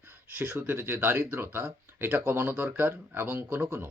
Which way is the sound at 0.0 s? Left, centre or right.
Right.